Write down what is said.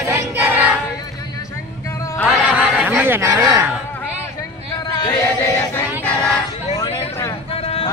నెమ్మదిగా నెమ్మదిగా. జయ జయ శంకర.